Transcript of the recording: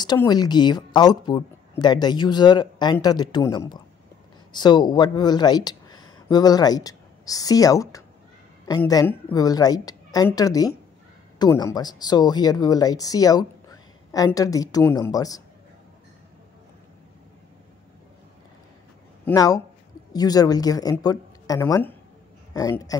System will give output that the user enter the two number. So what we will write? We will write cout and then we will write enter the two numbers. So here we will write cout, enter the two numbers. Now user will give input n1 and